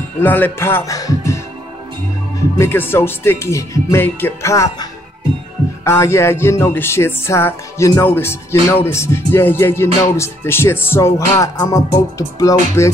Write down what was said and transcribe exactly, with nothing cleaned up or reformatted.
Lollipop. Make it so sticky, make it pop. Ah, yeah, you know the shit's hot. You notice, you notice, yeah, yeah, you notice. The shit's so hot, I'm about to blow, bitch.